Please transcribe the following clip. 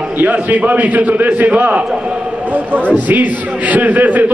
Jasmin Babić 42, Ziz 68.